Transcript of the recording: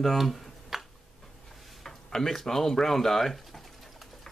And I mixed my own brown dye.